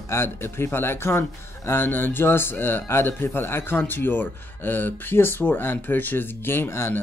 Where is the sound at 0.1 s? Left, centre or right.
Left.